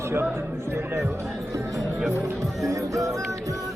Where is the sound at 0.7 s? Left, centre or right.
Right.